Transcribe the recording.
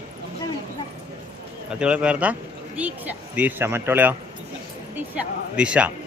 അടുത്തവളെ പേരെന്താ? ദീക്ഷ. ദീക്ഷ. മറ്റോളെയോ? ദിശ. ദിശ.